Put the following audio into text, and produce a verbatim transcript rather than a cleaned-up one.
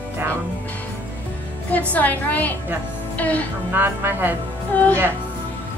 Down. Good sign, right? Yes. Uh, I'm nodding my head. Uh, Yes.